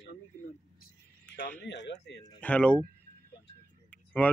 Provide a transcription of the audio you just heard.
شامی ہیگا سی اینا۔ ہیلو۔